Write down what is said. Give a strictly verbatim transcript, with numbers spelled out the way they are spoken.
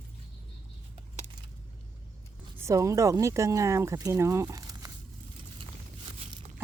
สองดอกนี่ก็งามค่ะพี่น้อง